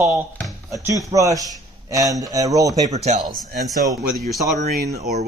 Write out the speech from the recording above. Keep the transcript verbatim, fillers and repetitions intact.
A toothbrush, and a roll of paper towels. And so whether you're soldering or